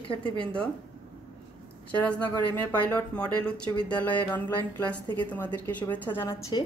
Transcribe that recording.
শিক্ষার্থীবৃন্দ, Sirajnagar MA pilot model উচ্চ বিদ্যালয়ের অনলাইন ক্লাস থেকে তোমাদেরকে শুভেচ্ছা জানাচ্ছি।